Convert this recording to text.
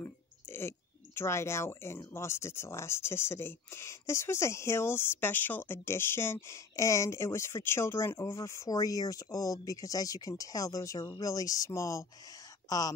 It dried out and lost its elasticity. This was a Hill special edition, and it was for children over 4 years old because, as you can tell, those are really small.